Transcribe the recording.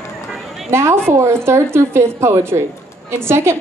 Now for third through fifth poetry. In second